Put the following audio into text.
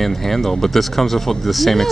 Handle, but this comes with the same.